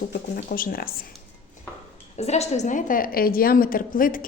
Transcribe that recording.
Супику на кожен раз. Зрештою, знаєте, діаметр плитки.